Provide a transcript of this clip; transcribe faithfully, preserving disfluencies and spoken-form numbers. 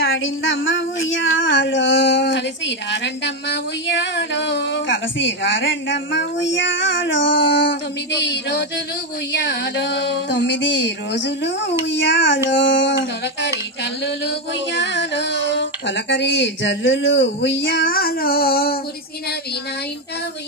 ఆడిందమ్మ ఉయ్యాలో. కలిసి రారండమ్మ ఉయ్యాలో. కలసి రారండమ్మ ఉయ్యాలో. తొమ్మిది రోజులు ఉయ్యాలో. తొమ్మిది రోజులు ఉయ్యాలో. తొలకరి జల్లులు ఉయ్యాలో. తొలకరి జల్లులు ఉయ్యాలో. కురిసినవి నా ఇంట.